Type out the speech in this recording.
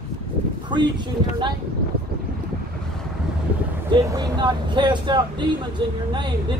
preach in your name? Did we not cast out demons in your name? Did